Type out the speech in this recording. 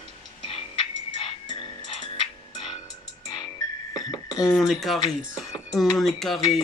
On est carré, on est carré.